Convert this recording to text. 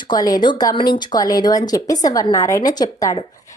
గమనించుకోలేదు అని చెప్పి శివనారాయణ చెప్తాడు.